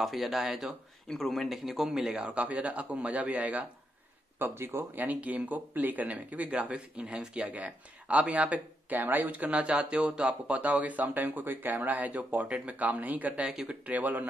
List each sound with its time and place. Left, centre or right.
0.0 s speech: centre
1.0 s speech: centre
2.3 s a man's voice: right
4.4 s speech: right
4.9 s speech: right
13.4 s speech: centre
13.8 s speech: right